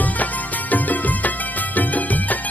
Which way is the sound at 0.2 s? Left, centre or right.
Left.